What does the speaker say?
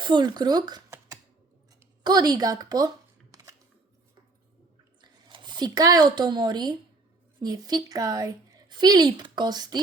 Füllkrug, Cody Gakpo, Fikayo Tomori, nie Fikaj, Filip Kosti.